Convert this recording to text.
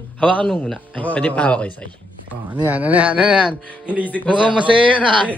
Hawakan mo muna. Ay, pwede pa hawak ko, Isay. Oh, ano yan, ano yan, ano yan? Iniisip ko Mukhang masaya yan ah.